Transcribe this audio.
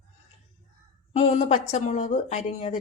3 പച്ചമുളക് അരിഞ്ഞത്.